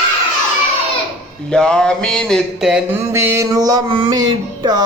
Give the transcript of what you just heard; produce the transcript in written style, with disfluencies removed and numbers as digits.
ലാമിന് തൻവീൻ ലമ്മിട്ടാൽ.